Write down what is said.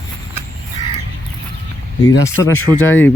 এই রাস্তাটা সোজা।